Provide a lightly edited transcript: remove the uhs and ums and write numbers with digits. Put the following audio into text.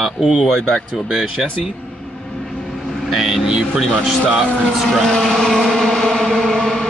All the way back to a bare chassis, and you pretty much start from scratch.